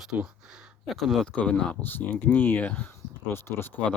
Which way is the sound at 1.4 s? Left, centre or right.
Left.